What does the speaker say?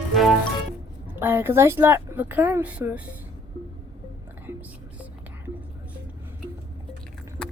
Arkadaşlar, bakar mısınız? Bakar mısınız? Bakar mısınız?